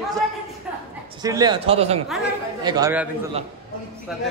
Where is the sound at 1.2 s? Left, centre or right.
Centre.